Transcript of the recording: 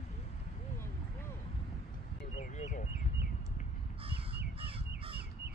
저 위에서.